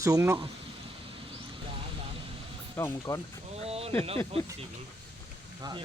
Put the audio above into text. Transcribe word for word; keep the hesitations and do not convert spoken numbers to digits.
สูงเนาะ ลองมันก่อน โอ้นี่น้องโพดสิม